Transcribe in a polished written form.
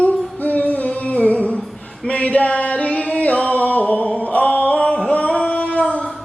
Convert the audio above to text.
My daddy, oh.